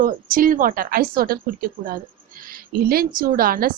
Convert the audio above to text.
சில் water, ice water குடிக்கக்கூடாது. இளஞ்சூடான.